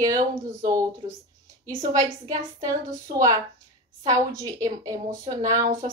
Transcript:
Dos outros. Isso vai desgastando sua saúde emocional, sua